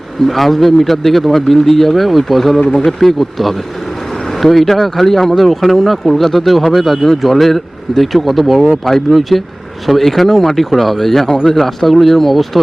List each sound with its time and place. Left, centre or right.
0.3 s speech: centre
2.6 s speech: centre
3.0 s speech: centre
4.3 s vehicle: centre
4.6 s speech: centre